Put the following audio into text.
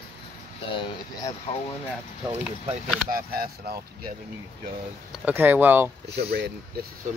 So if it has a hole in it, I have to totally replace it and bypass it all together and use jugs. Okay, well. It's a red. This is some.